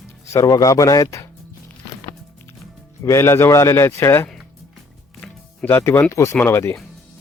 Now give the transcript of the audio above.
सर्व गाभण आहेत, वेळेला जवळ आलेल्या आहेत शेळ्या. जातीवंत उस्मानाबादी.